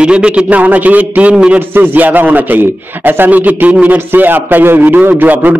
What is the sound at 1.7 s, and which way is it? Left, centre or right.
A man's voice, right.